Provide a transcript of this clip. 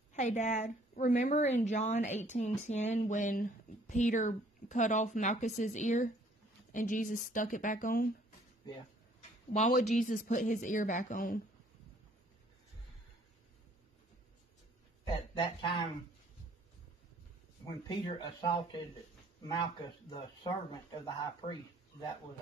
Hey, Dad, remember in John 18:10 when Peter cut off Malchus's ear and Jesus stuck it back on? Yeah. Why would Jesus put his ear back on? At that time, when Peter assaulted Malchus, the servant of the high priest, that was